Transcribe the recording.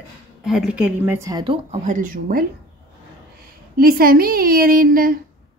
هاد الكلمات هادو أو هاد الجمل. لسمير.